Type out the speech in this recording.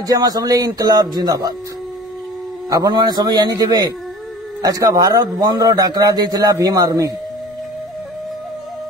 ଜୟ ମା ସମଲେଇ, ଇନକଲାବ ଜିନ୍ଦାବାଦ। ଆପଣମାନେ ସବେ ଜାନିଥିବେ, ଆଜକା ଭାରତ ବନ୍ଦର ଡାକରା ଦେଇଥିଲା ଭୀମ ଆର୍ମି।